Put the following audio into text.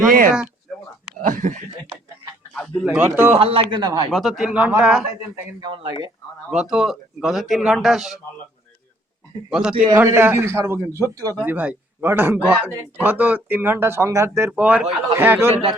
গত ভাল লাগছে না ভাই। গত 3 ঘন্টা কেমন লাগে? গত 3 ঘন্টা, গত 3 ঘন্টা ছাড়বো কিন্তু সত্যি কথা। জি ভাই, গত 3 ঘন্টা সংঘাতের পর এখন।